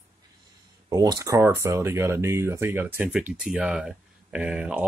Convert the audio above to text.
But once the card failed, he got a new, I think he got a 1050 Ti, and all